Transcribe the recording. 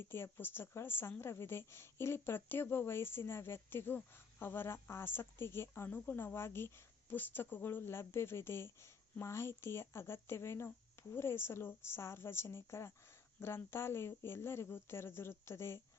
ರೀತಿಯ ಪುಸ್ತಕಗಳ ಸಂಗ್ರಹವಿದೆ. ಇಲ್ಲಿ ಪ್ರತಿಯೊಬ್ಬ ವಯಸ್ಸಿನ ವ್ಯಕ್ತಿಗೂ ಅವರ ಆಸಕ್ತಿಗೆ ಅನುಗುಣವಾಗಿ ಪುಸ್ತಕಗಳು ಲಭ್ಯವಿದೆ. ಮಾಹಿತಿಯ ಅಗತ್ಯವನ್ನು ಪೂರೈಸಲು ಸಾರ್ವಜನಿಕರ ಗ್ರಂಥಾಲಯ ಎಲ್ಲರಿಗೂ ತೆರೆದಿರುತ್ತದೆ.